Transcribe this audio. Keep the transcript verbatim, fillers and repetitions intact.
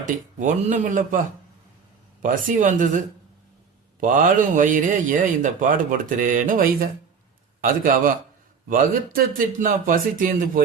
ஒன்றும் இல்லைப்பா, பசி வந்தது, பாடும் வயிறே ஏன் இந்த பாடுபடுத்துறேன்னு வைத. அதுக்கு அவன் வகுத்த திட்டினா பசி தீர்ந்து போய்.